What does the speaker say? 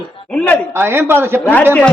ఉన్నది. ఏం బాధ చెప్పు, నీకేం బాధ?